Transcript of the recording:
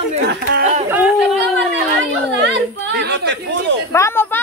Si no te pudo. Vamos, vamos.